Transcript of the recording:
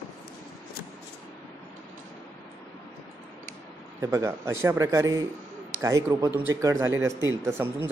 हे बघा, अशा प्रकारे काही रोपं तुमचे कट झालेले असतील तर समजून.